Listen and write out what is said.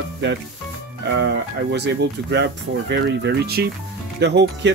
That I was able to grab for very, very cheap. The whole kit.